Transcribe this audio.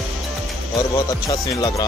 और बहुत अच्छा सीन लग रहा।